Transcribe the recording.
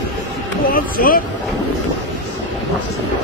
Go on, son.